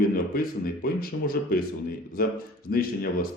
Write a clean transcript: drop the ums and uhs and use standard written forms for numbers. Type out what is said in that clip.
Він описаний, по-іншому ж описаний за знищення.